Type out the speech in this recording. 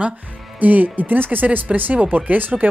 Y tienes que ser expresivo porque es lo que